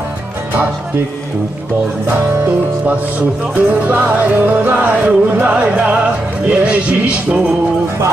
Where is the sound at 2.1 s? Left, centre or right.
Right.